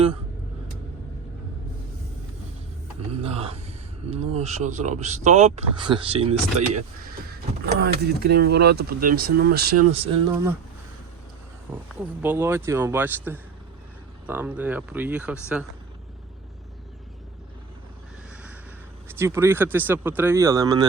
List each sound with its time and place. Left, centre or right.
3.1 s speech: centre
7.6 s speech: right; by 10.5 s centre
11.7 s speech: centre
19.0 s speech: centre